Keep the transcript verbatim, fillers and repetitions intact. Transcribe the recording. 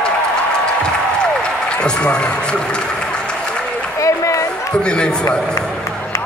That's my tribute. Amen. Put me in A flat.